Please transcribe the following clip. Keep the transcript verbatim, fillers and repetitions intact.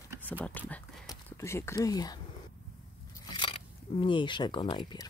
Zobaczmy, co tu się kryje. Mniejszego najpierw.